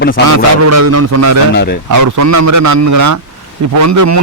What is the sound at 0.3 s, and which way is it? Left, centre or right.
A man's voice, right.